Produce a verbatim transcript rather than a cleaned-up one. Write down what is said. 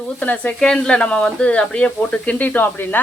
ஊற்றின செகண்டில் நம்ம வந்து அப்படியே போட்டு கிண்டிட்டோம் அப்படின்னா.